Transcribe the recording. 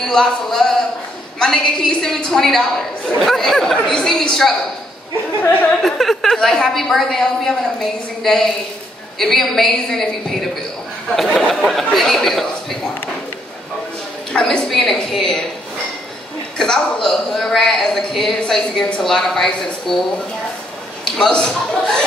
Lots of love. My nigga, can you send me $20? You see me struggle. Like, happy birthday, I hope you have an amazing day. It'd be amazing if you paid a bill. Any bills, pick one. I miss being a kid. Because I was a little hood rat as a kid, so I used to get into a lot of fights at school. Most.